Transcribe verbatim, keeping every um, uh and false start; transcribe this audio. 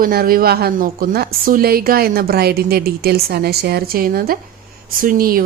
പുനർവിവാഹം നോക്കുന്ന സുലൈഖ എന്ന ബ്രൈഡിന്റെ ഡീറ്റെയിൽസ് ആണ് ഷെയർ ചെയ്യുന്നത്. സുന്നി.